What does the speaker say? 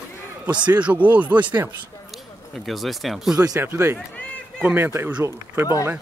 Você jogou os dois tempos? Joguei os dois tempos. Os dois tempos, e daí? Comenta aí o jogo. Foi bom, né?